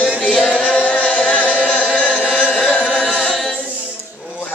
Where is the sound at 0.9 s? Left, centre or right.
Left.